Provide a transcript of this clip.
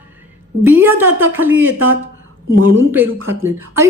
बिया दाताखाली येतात म्हणून पेरू खात नाहीत.